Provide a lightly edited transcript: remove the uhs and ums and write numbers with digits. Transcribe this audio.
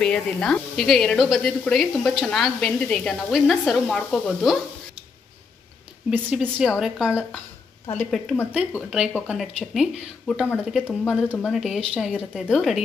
ಬೇಯೋದಿಲ್ಲ. ಈಗ ಎರಡೂ ಬದಿನ ಕೂಡ ತುಂಬ ಚೆನ್ನಾಗಿ ಬೆಂದಿದೆ. ಈಗ ನಾವು ಇದನ್ನ ಸರ್ವ್ ಮಾಡ್ಕೋಬೋದು. ಬಿಸಿ ಬಿಸಿ ಅವರೆಕಾಳು ತಾಲಿಪೆಟ್ಟು ಮತ್ತು ಡ್ರೈ ಕೊಕೊನಟ್ ಚಟ್ನಿ ಊಟ ಮಾಡೋದಕ್ಕೆ ತುಂಬ ಅಂದರೆ ತುಂಬಾ ಟೇಸ್ಟಿಯಾಗಿರುತ್ತೆ. ಇದು ರೆಡಿ.